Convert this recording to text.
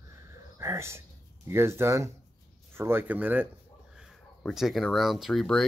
You guys done for like a minute? We're taking a round 3 break.